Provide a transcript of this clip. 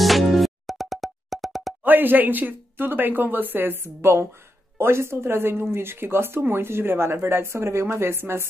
Oi, gente, tudo bem com vocês? Bom, hoje estou trazendo um vídeo que gosto muito de gravar, na verdade só gravei uma vez, mas